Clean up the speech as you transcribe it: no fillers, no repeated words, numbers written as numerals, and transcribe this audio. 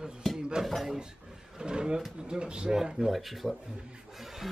I've seen better days. The ducks. You like she flip.